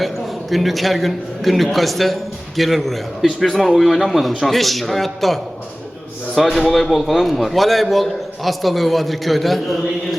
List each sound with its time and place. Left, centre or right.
0.5 s a man's voice: centre